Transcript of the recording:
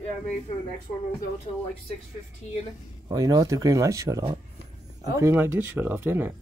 Yeah, maybe for the next one we'll go till like 6:15. Well, you know what? The green light shut off. The green light did shut off, didn't it?